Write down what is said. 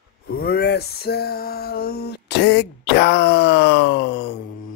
Wrestle Takedown.